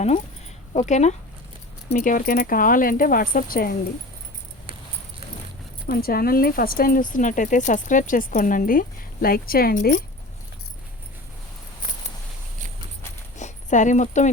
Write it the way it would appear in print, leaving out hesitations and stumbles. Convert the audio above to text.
ఓకేనా? మీకు ఎవరికైనా కావాలి అంటే వాట్సాప్ చేయండి. మన ఛానల్ని ఫస్ట్ టైం చూస్తున్నట్టయితే సబ్స్క్రైబ్ చేసుకోండి, లైక్ చేయండి. శారీ మొత్తం.